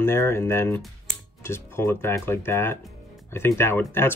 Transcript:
There and then just pull it back like that. I think that's